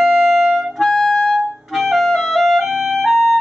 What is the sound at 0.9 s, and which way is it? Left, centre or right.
Music, centre.